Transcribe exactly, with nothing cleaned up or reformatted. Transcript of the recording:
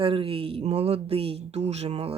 Старий, молодий, дуже молодий.